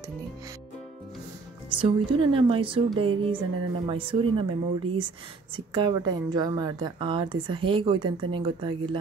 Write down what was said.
So ಇದು ನನ್ನ Mysuru diaries, ನನ್ನ ಮೈಸೂರಿನ ಮೆಮೊರೀಸ್. ಸಿಕ್ಕಾಪಟ್ಟೆ ಎಂಜಾಯ್ ಮಾಡಿದೆ. 6 ದಿವಸ ಹೇಗೋಯ್ತಂತಲೇ ಗೊತ್ತಾಗಿಲ್ಲ.